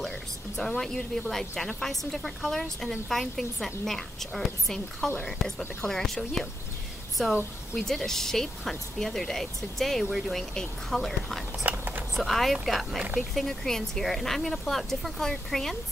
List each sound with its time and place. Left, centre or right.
0.6 s a woman's voice: centre
11.6 s a sound: right
12.2 s a woman's voice: centre